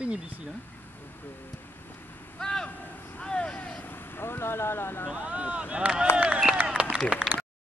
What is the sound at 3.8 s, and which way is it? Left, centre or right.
Speech, left.